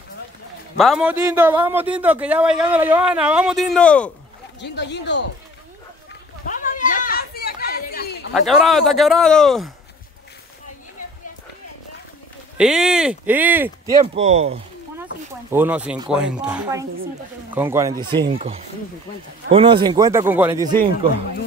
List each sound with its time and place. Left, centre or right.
0.7 s a man's voice: centre
4.6 s speech: left
6.4 s a sound: left
8.3 s a man's voice: centre
12.5 s speech: centre; by 14.6 s right
15.5 s a man's voice: centre